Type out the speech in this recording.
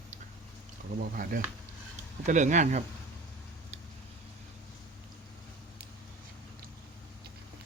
เขาก็บอกผ่านเด้อ จะเลิกงานครับ